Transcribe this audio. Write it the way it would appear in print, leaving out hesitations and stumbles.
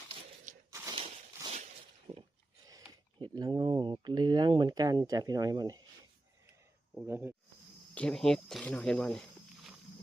เห็ดละโงกเหลืองเหมือนกันจ้ะพี่น้อง เห็นบ่นี่ โอ้ เหลือง เก็บเห็ดจ้ะพี่น้อง เห็นบ่นี่